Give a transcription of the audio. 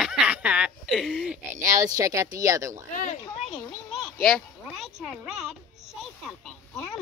And now let's check out the other one. Record and remix. Yeah. When I turn red, say something. And I'm